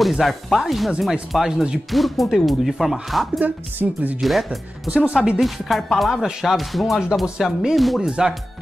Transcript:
Memorizar páginas e mais páginas de puro conteúdo de forma rápida, simples e direta? Você não sabe identificar palavras-chave que vão ajudar você a memorizar